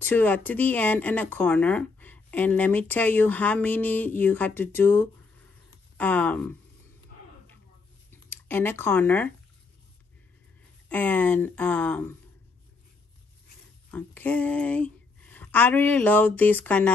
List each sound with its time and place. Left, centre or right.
0.0 s speech: centre
8.1 s speech: centre
10.9 s speech: centre
13.8 s speech: centre